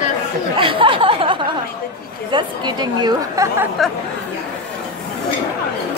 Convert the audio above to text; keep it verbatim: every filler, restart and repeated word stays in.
Just kidding you.